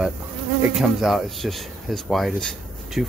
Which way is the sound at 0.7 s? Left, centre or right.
Centre.